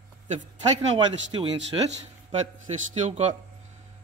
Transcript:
They've taken away the steel inserts, but they've still got